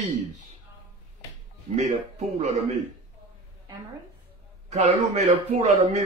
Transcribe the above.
Made a fool out of me. Amorous? Callaloo made a fool out of me.